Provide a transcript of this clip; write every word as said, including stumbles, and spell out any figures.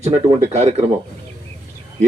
ఇచ్చినటువంటి కార్యక్రమం.